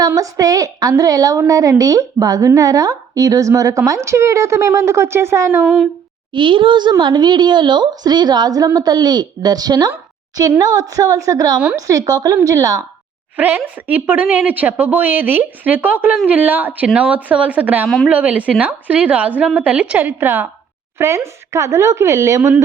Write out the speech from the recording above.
నమస్తే, అందరూ ఎలా ఉన్నారండి? బాగున్నారా? ఈరోజు మరొక మంచి వీడియోతో మీ ముందుకు వచ్చేసాను. ఈరోజు మన వీడియోలో శ్రీ రాజులమ్మ తల్లి దర్శనం, చిన్న వత్సవలస గ్రామం, శ్రీకాకుళం జిల్లా. ఫ్రెండ్స్, ఇప్పుడు నేను చెప్పబోయేది శ్రీకాకుళం జిల్లా చిన్న వత్సవలస గ్రామంలో వెలిసిన శ్రీ రాజులమ్మ తల్లి చరిత్ర. ఫ్రెండ్స్, కథలోకి వెళ్లే ముందు